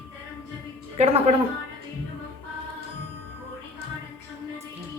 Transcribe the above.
കിടന്നോ കിടന്നോ.